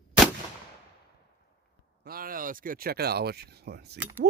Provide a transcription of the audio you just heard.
I don't know. Let's go check it out. Let's see.